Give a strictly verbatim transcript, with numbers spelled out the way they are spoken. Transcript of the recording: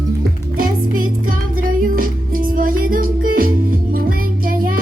Десь під ковдрою свої думки, маленька я.